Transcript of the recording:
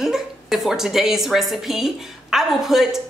For today's recipe, I will put